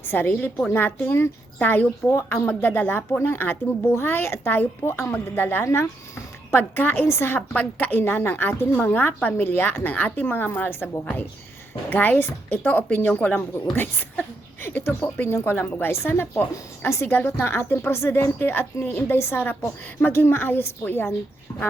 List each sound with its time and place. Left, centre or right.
0.1 s a woman's voice: left
5.6 s a woman's voice: left
11.9 s a woman's voice: left